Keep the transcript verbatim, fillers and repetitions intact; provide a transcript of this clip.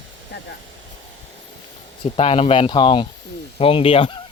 จักอะ สิตายน้ำแวนทอง อืม วงเดียว